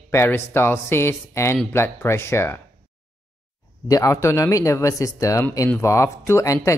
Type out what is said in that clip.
peristalsis, and blood pressure. The autonomic nervous system involves two